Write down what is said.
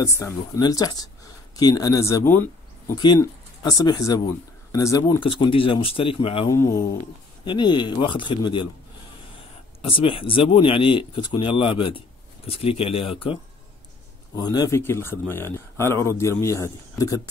تستعملوه. هنا لتحت كاين أنا زبون وكاين أصبح زبون. أنا زبون كتكون déjà مشترك معاهم و يعني واخد الخدمة ديالهم. أصبح زبون يعني كتكون يلاه بادي، كتكليكي عليها هكا وهنا في كاين الخدمة، يعني ها العروض ديالهم هي هذه. عندك.